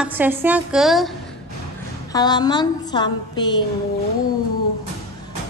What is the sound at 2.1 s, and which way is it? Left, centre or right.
A woman's voice, centre.